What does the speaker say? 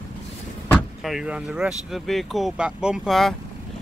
Carry around the rest of the vehicle, back bumper.